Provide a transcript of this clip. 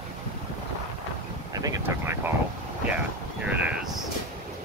I think it took my call. Yeah, here it is.